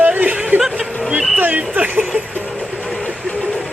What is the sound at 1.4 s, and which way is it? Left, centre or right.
Speech, right.